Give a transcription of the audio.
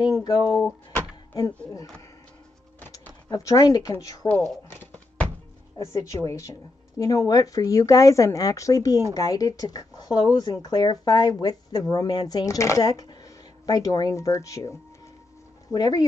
Go and of trying to control a situation. You know what? For you guys, I'm actually being guided to close and clarify with the Romance Angel deck by Doreen Virtue. Whatever you